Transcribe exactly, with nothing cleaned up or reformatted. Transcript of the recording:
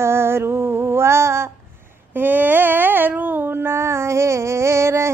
रुआ हेरू न हेर।